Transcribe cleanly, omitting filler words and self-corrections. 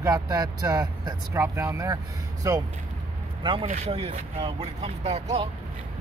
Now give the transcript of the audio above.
Got that that's dropped down there. So now I'm going to show you when it comes back up.